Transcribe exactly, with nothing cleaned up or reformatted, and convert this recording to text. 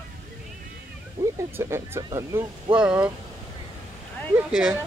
We enter into a new world. We're here.